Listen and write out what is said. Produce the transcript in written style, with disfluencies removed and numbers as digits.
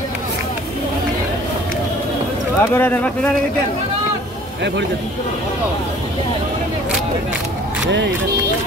তারপরে।